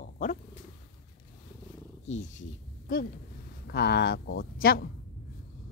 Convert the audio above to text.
ころ。キジくん、かーこちゃん。